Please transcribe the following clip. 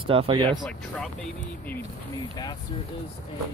Stuff, I guess. For like trout maybe bass. There is a.